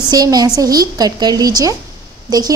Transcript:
Same ऐसे ही cut कर लीजिए। देखिए।